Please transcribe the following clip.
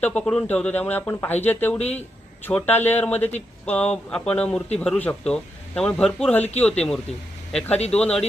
पकडून ठेवतो, त्यामुळे आपण पाहिजे तेवढी छोटा लेअरमध्ये ती आपण मूर्ती भरू शकतो. त्यामुळे भरपूर हलकी होते मूर्ती. एखादी 2-2.5.